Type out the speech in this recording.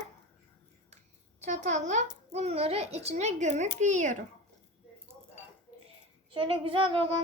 Çatalla bunları içine gömüp yiyorum. Şöyle güzel olan.